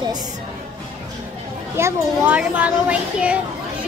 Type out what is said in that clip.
This. We have a water bottle right here.